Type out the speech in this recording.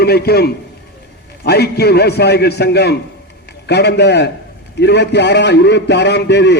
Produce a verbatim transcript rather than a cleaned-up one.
உரிமைக்கும் ஐக்கிய விவசாயிகள் சங்கம் கடந்த இருபத்தி ஆறாம் இருபத்தி ஆறாம் தேதி.